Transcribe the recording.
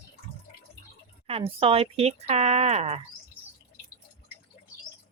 หั่นซอยพริกค่ะ